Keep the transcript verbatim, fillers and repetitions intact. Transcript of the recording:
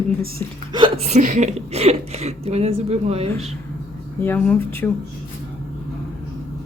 Слухай, ти мене збиваєш. Я мовчу.